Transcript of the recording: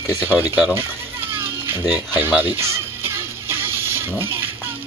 Que se fabricaron de HIMARS, ¿no?